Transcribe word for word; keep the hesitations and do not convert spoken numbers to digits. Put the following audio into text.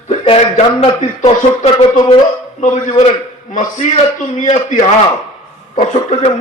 তো এক জান্নাতির তশকটা কত বড়? নবীজি বলেন মাসিরাতু মিয়াতি আম, তশকটা যে।